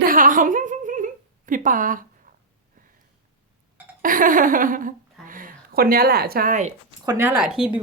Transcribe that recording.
ถาม พี่ปา คนเนี้ยแหละใช่ คนเนี้ยแหละที่บิว